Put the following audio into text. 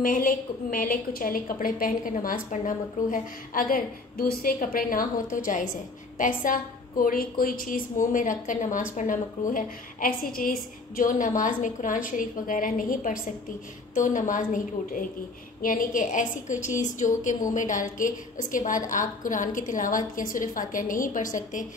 मैले कुचैले कपड़े पहनकर नमाज़ पढ़ना मकरूह है। अगर दूसरे कपड़े ना हो तो जायज़ है। पैसा कोड़ी कोई चीज़ मुंह में रख कर नमाज़ पढ़ना मकरूह है। ऐसी चीज़ जो नमाज में कुरान शरीफ वगैरह नहीं पढ़ सकती तो नमाज नहीं टूटेगी। यानी कि ऐसी कोई चीज़ जो कि मुंह में डाल के उसके बाद आप कुरान की तिलावत या सूरह फातिहा नहीं पढ़ सकते।